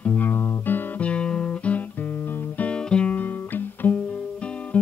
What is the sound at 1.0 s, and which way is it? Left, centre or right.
Guitar, centre.